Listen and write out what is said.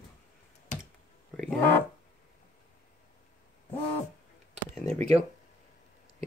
Right now. And there we go.